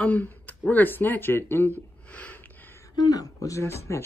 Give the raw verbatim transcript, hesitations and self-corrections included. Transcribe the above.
Um, we're gonna snatch it, and I don't know, we're just gonna snatch.